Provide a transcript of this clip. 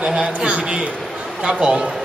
นะฮะที่อยู่ที่นี่ครับผม